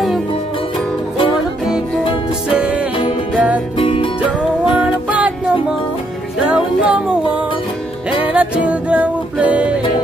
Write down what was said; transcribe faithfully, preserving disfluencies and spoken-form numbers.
For the people to say that we don't wanna fight no more, there will no more war, and our children will play.